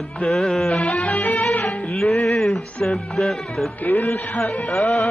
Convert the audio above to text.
كداب، ليه صدقتك الحق.